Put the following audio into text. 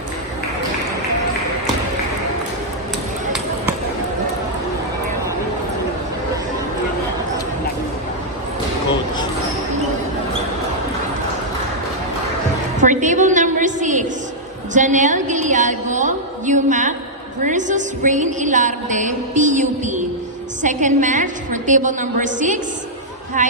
Coach. For table number 6, Janelle Gilialgo, UMAC versus Rain Ilarde, PUP. Second match for table number 6,